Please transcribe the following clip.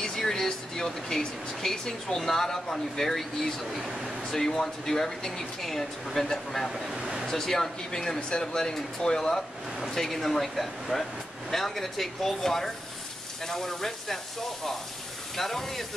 Easier it is to deal with the casings. Casings will knot up on you very easily, so you want to do everything you can to prevent that from happening. So see how I'm keeping them, instead of letting them coil up, I'm taking them like that. Right? Now I'm going to take cold water and I want to rinse that salt off. Not only is the